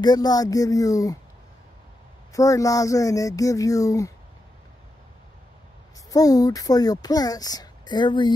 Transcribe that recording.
Goodlot give you fertilizer and it gives you food for your plants every